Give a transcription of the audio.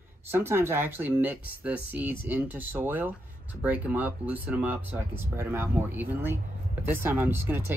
Sometimes I actually mix the seeds into soil to break them up, loosen them up so I can spread them out more evenly. But this time I'm just going to take